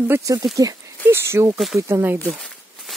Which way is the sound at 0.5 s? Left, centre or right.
Right.